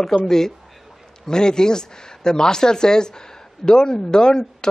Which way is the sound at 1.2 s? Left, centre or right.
Left.